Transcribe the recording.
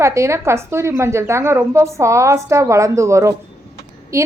பார்த்தீங்கன்னா கஸ்தூரி மஞ்சள் தாங்க ரொம்ப ஃபாஸ்ட்டாக வளர்ந்து வரும்.